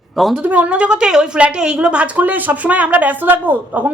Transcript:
তখন তো তুমি অন্য জগতে, ওই ফ্ল্যাটে এইগুলো ভাঁজ করলে সবসময় আমরা ব্যস্ত থাকবো, তখন।